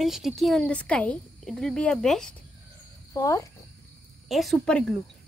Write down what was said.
Sticking on the sky, it will be a best for a super glue.